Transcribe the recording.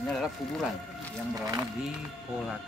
Ini adalah kuburan yang beralamat di Kolaka.